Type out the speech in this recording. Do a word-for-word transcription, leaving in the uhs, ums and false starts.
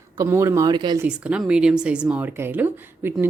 ఒక మూడు మామిడికాయలు తీసుకున్నాం, మీడియం సైజు మామిడికాయలు. వీటిని.